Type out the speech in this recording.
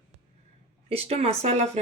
ಇಷ್ಟು ಮಸಾಲ.